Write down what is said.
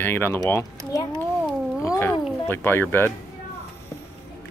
Hang it on the wall? Yeah. Okay. Like by your bed?